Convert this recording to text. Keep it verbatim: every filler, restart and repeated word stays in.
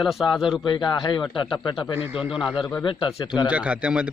त्याला सहा हजार रुपये काय आहे वाटतं, टप्प्याटप्प्याने दोन दोन हजार रुपये भेटतात तुमच्या शेतकऱ्यांना. खात्यामध्ये.